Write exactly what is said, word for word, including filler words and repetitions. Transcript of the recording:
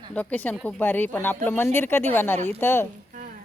Location खूप भारी, पण आपलं मंदिर कधी होणार आहे इथं?